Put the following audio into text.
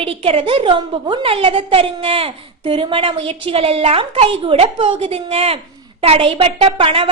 பிடிக்கிறது ரொம்பவும் நல்லதை தருங்க. திருமண முயற்சிகள் எல்லாம் கைகூட போகுதுங்க. தடைபட்ட பண